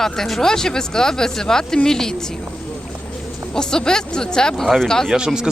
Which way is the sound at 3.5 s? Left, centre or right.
Centre.